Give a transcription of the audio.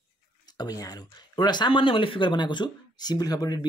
अब यहाँ हेरौँ, एउटा सामान्य मैले फिगर बनाएको छु, सिम्पली सपोर्टेड।